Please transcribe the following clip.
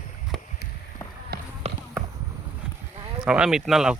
हा, मी इथना लावतो.